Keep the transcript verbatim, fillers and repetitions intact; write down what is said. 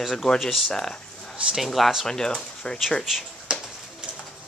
There's a gorgeous uh, stained glass window for a church.